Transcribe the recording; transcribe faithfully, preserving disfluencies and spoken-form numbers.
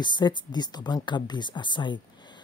Set this turban cap base aside.